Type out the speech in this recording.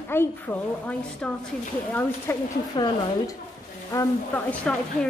April, I started here. I was technically furloughed, but I started here.